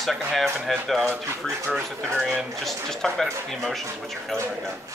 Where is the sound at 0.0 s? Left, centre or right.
Centre.